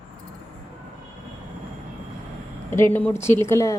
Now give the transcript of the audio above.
2-3 చిలుకల.